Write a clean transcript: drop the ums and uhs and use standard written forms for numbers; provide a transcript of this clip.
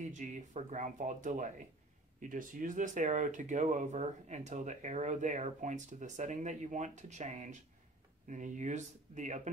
for ground fault delay. You just use this arrow to go over until the arrow there points to the setting that you want to change, and then you use the up and